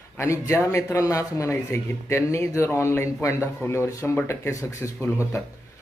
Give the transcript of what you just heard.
आणि ज्या मित्रांना असं म्हणायचं आहे की त्यांनी जर ऑनलाईन पॉईंट दाखवल्यावर 100% सक्सेसफुल होतात.